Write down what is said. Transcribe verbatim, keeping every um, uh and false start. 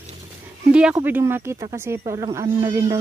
Hindi ako pwedeng makita kasi parang ano na rin daw.